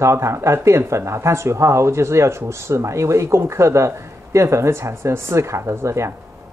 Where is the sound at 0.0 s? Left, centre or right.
Right.